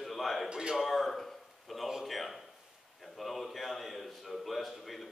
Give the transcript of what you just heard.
Delighted. We are Panola County, and Panola County is blessed to be the